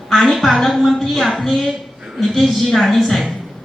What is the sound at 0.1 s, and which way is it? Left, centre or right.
A woman's voice, centre.